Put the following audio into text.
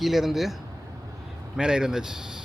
கீழேருந்து மேலே ஏறி வந்தாச்சு.